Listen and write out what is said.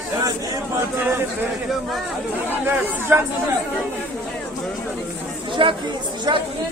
Evet, İYİ Parti. Sıcak sıcak. Sıcak sıcak.